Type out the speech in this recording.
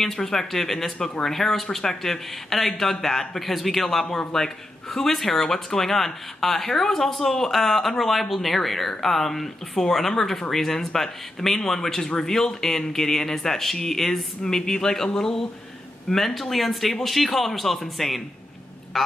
Perspective. In this book, we're in Harrow's perspective, and I dug that because we get a lot more of like, who is Harrow? What's going on? Harrow is also an unreliable narrator for a number of different reasons, but the main one, which is revealed in Gideon, is that she is maybe like a little mentally unstable. She calls herself insane.